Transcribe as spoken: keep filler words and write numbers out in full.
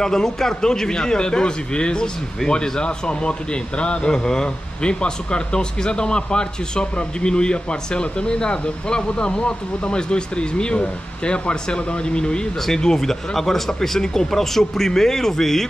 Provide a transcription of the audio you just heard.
No cartão, dividir até, até doze vezes. doze vezes. Pode dar sua moto de entrada. Uhum. Vem, passa o cartão. Se quiser dar uma parte só para diminuir a parcela, também dá. Falar, ah, vou dar a moto, vou dar mais dois, três mil, é. Que aí a parcela dá uma diminuída. Sem dúvida. Tranquilo. Agora você está pensando em comprar o seu primeiro veículo.